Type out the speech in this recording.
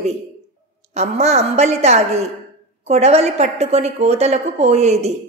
అమ్మ అంబలి తాగి కొడవలి పట్టుకొని కోతలకు పోయేది.